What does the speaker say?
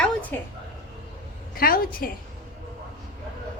ખાવું છે, ખાવું છે.